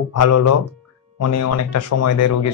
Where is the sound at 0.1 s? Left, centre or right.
Left.